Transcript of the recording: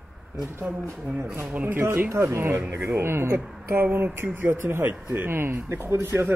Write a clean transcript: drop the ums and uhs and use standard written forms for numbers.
ターボもここにある。ターボの吸気。タービンがあるんだけど、ここはターボの吸気があっちに入って、でここで冷やさ